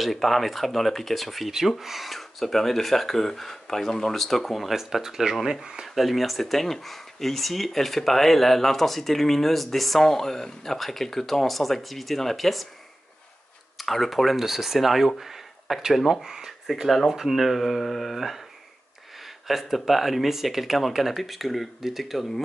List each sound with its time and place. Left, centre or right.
0.0 s speech: centre
13.7 s speech: centre
19.4 s speech: centre